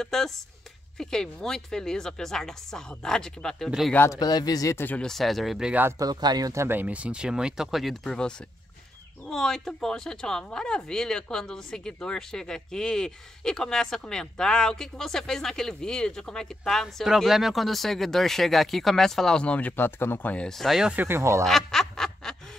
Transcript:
Fiquei muito feliz, apesar da saudade que bateu. Obrigado pela visita, Júlio César, e obrigado pelo carinho também. Me senti muito acolhido por você. Muito bom, gente, é uma maravilha quando o seguidor chega aqui e começa a comentar o que que você fez naquele vídeo, como é que tá, não sei o quê. O problema é quando o seguidor chega aqui e começa a falar os nomes de planta que eu não conheço. Aí eu fico enrolado.